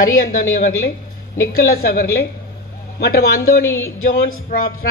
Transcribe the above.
ஹரி அந்தோணி அவர்களே, நிக்கலஸ் அவர்களே மற்றும் அந்தோணி ஜோன்ஸ்.